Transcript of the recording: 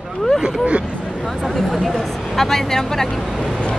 Vamos a hacer fotitos. Aparecerán por aquí.